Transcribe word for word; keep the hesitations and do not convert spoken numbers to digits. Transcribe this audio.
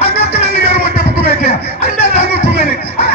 Anga kana ni yoro mo debu kume ke anda la tumene.